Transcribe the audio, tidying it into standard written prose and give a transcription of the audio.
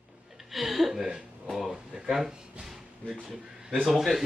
네, 약간 느낌. 네, 써볼게.